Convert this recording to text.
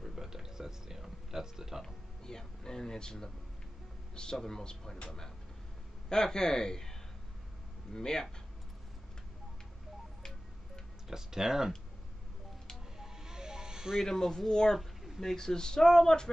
Worry about that, because that's the tunnel. Yeah, and it's in the southernmost point of the map. Okay. Map. That's 10. Freedom of warp makes this so much